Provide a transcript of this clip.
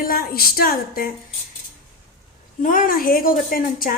ಎಲ್ಲ ಇಷ್ಟ ಆಗುತ್ತೆ. ನೋಡೋಣ ಹೇಗೋಗುತ್ತೆ ನನ್ನ.